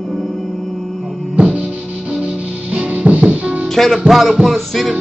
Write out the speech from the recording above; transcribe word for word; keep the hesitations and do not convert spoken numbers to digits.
Can't nobody wanna see the